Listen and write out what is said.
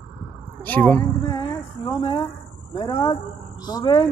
शिवम। में है, शिवम है, मेराज, शोभेन।